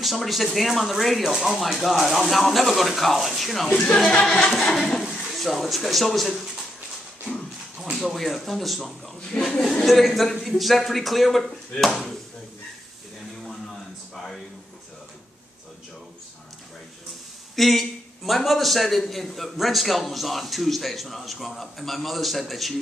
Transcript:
Somebody said damn on the radio. Oh my God, I'll never go to college, you know. So it's good. So was it? Oh, I thought we had a thunderstorm going. Is that pretty clear? What? Yeah, thank you. Did anyone inspire you to tell jokes or write jokes? My mother said, Ren Skelton was on Tuesdays when I was growing up, and my mother said that she